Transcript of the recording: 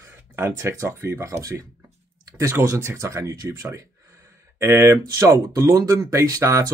And TikTok feedback, obviously. This goes on TikTok and YouTube, sorry. So, the London-based startup